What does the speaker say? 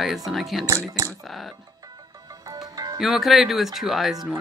Eyes, and I can't do anything with that. You know, what could I do with two eyes and one?